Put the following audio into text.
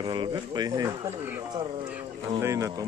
Ral vek mai hei an leinat awm.